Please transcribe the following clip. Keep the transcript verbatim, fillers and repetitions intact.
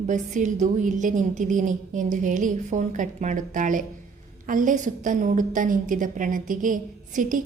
Bus ಇಳಿದು ಇಲ್ಲೇ ನಿಂತಿದ್ದೀನಿ ಎಂದು ಹೇಳಿ ಫೋನ್ ಕಟ್ ಮಾಡುತ್ತಾಳೆ. ಅಲ್ಲೇ ಸುತ್ತ ನೋಡುತ್ತಾ ನಿಂತಿದ್ದ ಪ್ರಣತಿಗೆ ಸಿಟಿ.